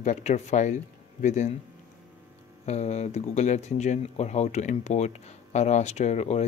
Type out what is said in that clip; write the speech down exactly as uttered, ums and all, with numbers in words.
Vector file within uh, the Google Earth Engine, or how to import a raster or a